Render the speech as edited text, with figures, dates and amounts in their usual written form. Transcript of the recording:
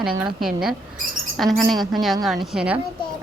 സ്ഥലങ്ങളൊക്കെ ഉണ്ട്. അതൊക്കെ നിങ്ങൾക്ക് ഞാൻ കാണിച്ചു തരാം.